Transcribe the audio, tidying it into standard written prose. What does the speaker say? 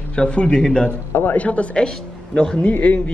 Ich war full behindert. Aber ich habe das echt noch nie irgendwie.